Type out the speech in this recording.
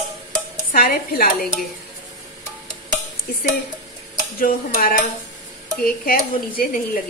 सारे फैला लेंगे। इससे जो हमारा केक है वो नीचे नहीं लगे।